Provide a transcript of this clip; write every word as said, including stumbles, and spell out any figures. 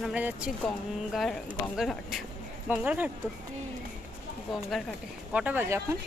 আমরা যাচ্ছি গঙ্গার গঙ্গার ঘাট, গঙ্গার ঘাট তো, গঙ্গার ঘাটে। কটা বাজে এখন?